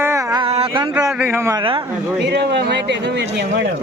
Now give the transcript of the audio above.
આ કંટ્રાટી અમારા. ફેરવવા માટે ગમે ત્યાં મળે.